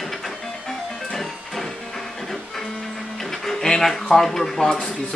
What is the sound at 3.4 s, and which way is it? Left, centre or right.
Speech, centre.